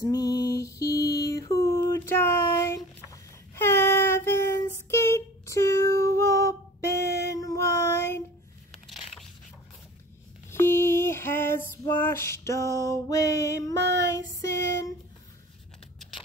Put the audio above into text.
Me he who died, heaven's gate to open wide. He has washed away my sin.